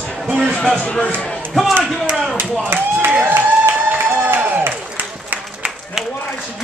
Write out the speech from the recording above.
Hooters customers. Come on, give a round of applause. Cheers. All right. Now, why should